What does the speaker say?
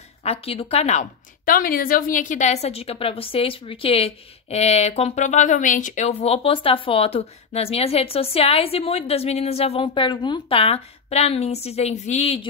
aqui do canal. Então, meninas, eu vim aqui dar essa dica pra vocês, porque como provavelmente eu vou postar foto nas minhas redes sociais e muitas das meninas já vão perguntar pra mim se tem vídeo.